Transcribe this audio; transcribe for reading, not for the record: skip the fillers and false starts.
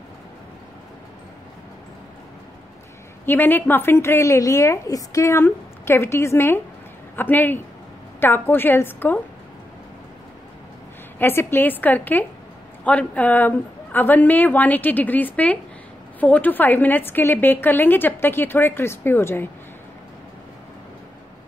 ये मैंने एक मफिन ट्रे ले ली है। इसके हम कैविटीज़ में अपने टाको शेल्स को ऐसे प्लेस करके और अवन में 180 डिग्रीज पे 4 to 5 minutes के लिए बेक कर लेंगे, जब तक ये थोड़े क्रिस्पी हो जाए।